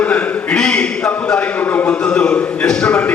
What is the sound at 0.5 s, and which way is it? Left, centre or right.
A man's voice, centre.